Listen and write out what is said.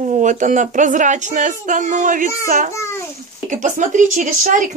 Вот она прозрачная становится. И посмотри через шарик.